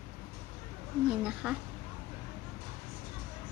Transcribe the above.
นี่นะคะ